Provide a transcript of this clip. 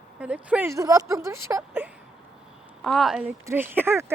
Elektro ejder atmadım şu an. Aa, elektrik.